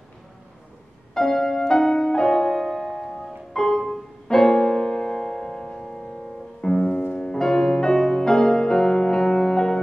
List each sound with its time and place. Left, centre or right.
1.1 s music: centre